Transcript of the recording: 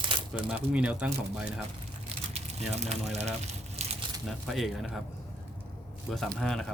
เปิดมาเพิ่งมีแนวตั้ง2ใบนะครับ นี่ครับแนวนอนแล้วนะครับ นะพระเอกแล้วนะครับ เบอร์35นะครับ